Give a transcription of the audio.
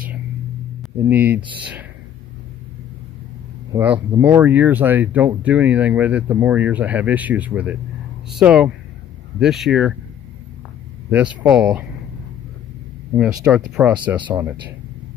It needs, well, the more years I don't do anything with it, the more years I have issues with it. So this year, this fall, I'm going to start the process on it.